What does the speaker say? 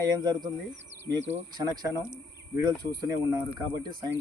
ఏం జరుగుతుంది మీకు క్షణక్షణం వీడియోలు చూస్తూనే ఉన్నారు. కాబట్టి సైన్.